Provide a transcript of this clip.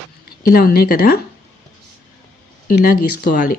ఇలా ఉన్నాయి కదా, ఇలా గీసుకోవాలి.